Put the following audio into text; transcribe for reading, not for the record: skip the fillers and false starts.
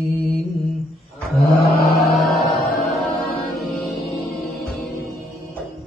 آمين.